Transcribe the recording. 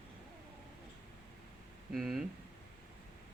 Mm.